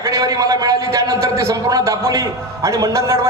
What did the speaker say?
आकडेवारी मला मिळाली. त्यानंतर ते संपूर्ण दापोली आणि मंडणगड.